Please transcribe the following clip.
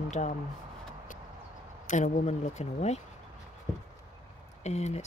And a woman looking away. And it